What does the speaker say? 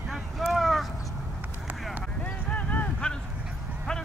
Yes, sir.